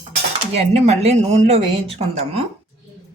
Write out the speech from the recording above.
ఇవన్నీ మళ్ళీ నూనెలో వేయించుకుందాము.